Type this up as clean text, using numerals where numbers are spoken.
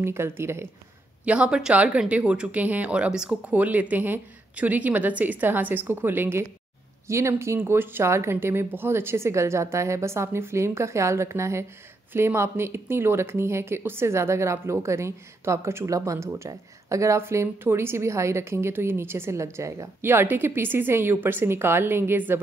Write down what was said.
निकलती रहे। यहाँ पर 4 घंटे हो चुके हैं और अब इसको खोल लेते हैं। छुरी की मदद से इस तरह से इसको खोलेंगे। ये नमकीन गोश्त 4 घंटे में बहुत अच्छे से गल जाता है। बस आपने फ्लेम का ख्याल रखना है। फ्लेम आपने इतनी लो रखनी है कि उससे ज़्यादा अगर आप लो करें तो आपका चूल्हा बंद हो जाए। अगर आप फ्लेम थोड़ी सी भी हाई रखेंगे तो ये नीचे से लग जाएगा। ये आटे के पीसीज हैं, ये ऊपर से निकाल लेंगे।